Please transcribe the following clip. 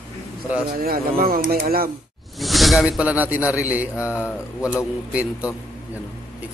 Para, Sabi nga nila, lamang ang may alam. Yung ginagamit pala natin na relay, 8 pin to. Yan, oh.